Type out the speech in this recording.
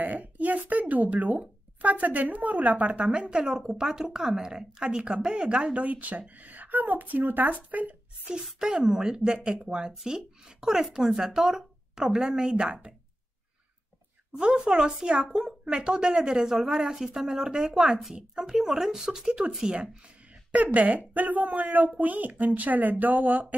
Este dublu față de numărul apartamentelor cu 4 camere, adică B egal 2C. Am obținut astfel sistemul de ecuații corespunzător problemei date. Vom folosi acum metodele de rezolvare a sistemelor de ecuații. În primul rând, substituție. Pe B îl vom înlocui în cele două